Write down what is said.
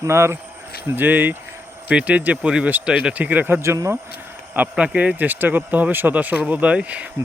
আপনার যেই পেটের যে পরিবেশটা, এটা ঠিক রাখার জন্য আপনাকে চেষ্টা করতে হবে সদা সর্বদাই।